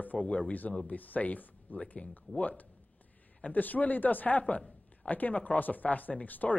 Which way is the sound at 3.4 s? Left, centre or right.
Left.